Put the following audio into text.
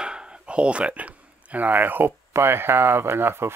Hold it. And I hope I have enough of